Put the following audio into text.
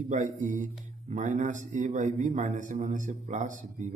By A minus A by B, মাইনাসে মাইনাসে plus B.